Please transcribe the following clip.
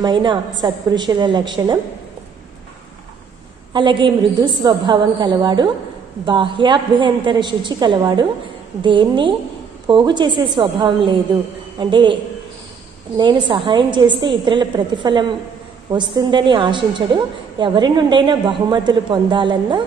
మైన సత్పురుషుల లక్షణం. అలాగే మృదు స్వభావం కలవాడు, బాహ్యాభ్యంతర శుచి కలవాడు, దేన్ని పోగు చేసే స్వభావం లేదు. అంటే నేను సహాయం చేస్తే ఇతరుల ప్రతిఫలం వస్తుందని ఆశించడు, ఎవరి నుండైనా బహుమతులు పొందాలన్న.